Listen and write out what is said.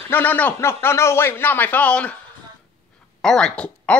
No, no, no, no, no, no, wait, not my phone. All right.